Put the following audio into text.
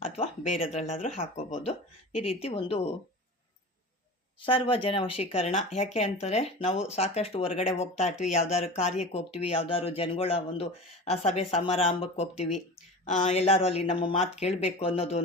ಅಥವಾ ಬೇರೆದ್ರಲ್ಲಾದರೂ ಹಾಕ್ಕೋಬೋದು. ಈ ರೀತಿ ಒಂದು ಸರ್ವ ಜನ ವಶೀಕರಣ. ಯಾಕೆ ಅಂತಂದರೆ ನಾವು ಸಾಕಷ್ಟು ಹೊರಗಡೆ ಹೋಗ್ತಾ ಇರ್ತೀವಿ, ಯಾವ್ದಾದ್ರು ಕಾರ್ಯಕ್ಕೆ ಹೋಗ್ತೀವಿ, ಯಾವ್ದಾದ್ರು ಜನಗಳ ಒಂದು ಸಭೆ ಸಮಾರಂಭಕ್ಕೆ ಹೋಗ್ತೀವಿ, ಎಲ್ಲರೂ ಅಲ್ಲಿ ನಮ್ಮ ಮಾತು ಕೇಳಬೇಕು ಅನ್ನೋದು.